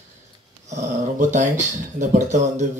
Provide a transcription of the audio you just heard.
ரொம்ப thanks. இந்த படத்தை வந்து.